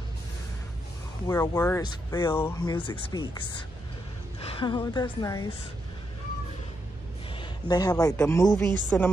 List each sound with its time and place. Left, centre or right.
1.2 s speech: centre
7.3 s a woman's voice: centre